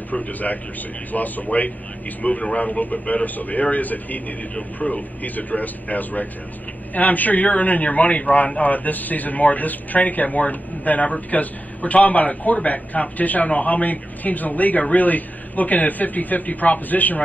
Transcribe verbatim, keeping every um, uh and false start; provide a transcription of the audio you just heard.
Improved his accuracy. He's lost some weight. He's moving around a little bit better. So the areas that he needed to improve, he's addressed as Rex has. And I'm sure you're earning your money, Ron, uh, this season more, this training camp more than ever, because we're talking about a quarterback competition. I don't know how many teams in the league are really looking at a fifty fifty proposition right.